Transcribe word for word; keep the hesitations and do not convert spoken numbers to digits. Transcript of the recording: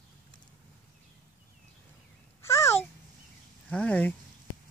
Hi. Hi.